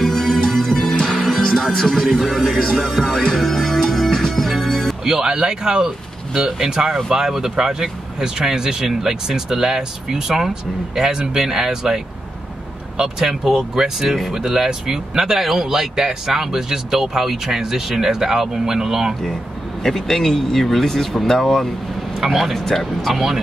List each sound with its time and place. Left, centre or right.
0.0 s music: centre
1.1 s music: centre
1.8 s speech: centre
3.3 s speech: centre
4.6 s music: centre
5.0 s speech: right
19.8 s speech: centre
22.2 s speech: centre